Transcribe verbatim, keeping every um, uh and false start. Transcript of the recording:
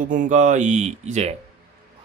부분과 이 이제.